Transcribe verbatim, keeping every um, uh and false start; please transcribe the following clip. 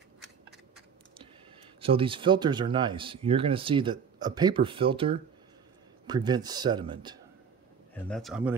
So these filters are nice. You're gonna see that a paper filter prevents sediment. And that's, I'm gonna